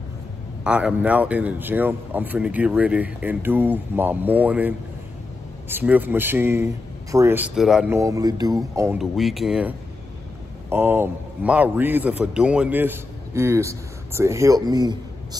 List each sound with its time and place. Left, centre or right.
0.7 s a man's voice: centre